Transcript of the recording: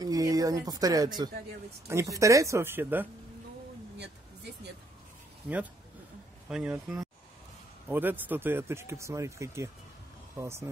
И они повторяются. Они повторяются вообще, да? Ну, нет, здесь нет. Нет? Понятно. Вот это статуэточки, посмотрите, какие классные.